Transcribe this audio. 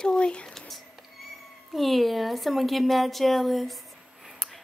Toy. Yeah, someone get mad jealous.